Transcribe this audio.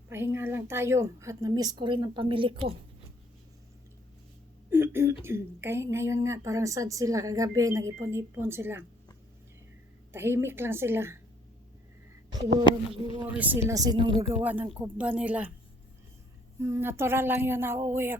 Pahinga lang tayo at na-miss ko rin ang pamilya ko. Kaya ngayon nga parang sad sila kagabi, nag-ipon-ipon sila. Tahimik lang sila. Siguro nag-worry sila sinong gagawa ng kubba nila. Natural lang yun na uuwi.